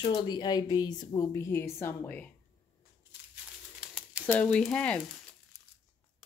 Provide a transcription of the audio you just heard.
Sure the ABs will be here somewhere. So we have.